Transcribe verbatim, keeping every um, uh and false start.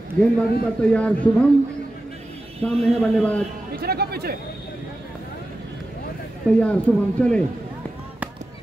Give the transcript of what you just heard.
गेंदबाजी पर तैयार शुभम, सामने है बल्लेबाज, पीछे रखो पीछे, तैयार शुभम चले।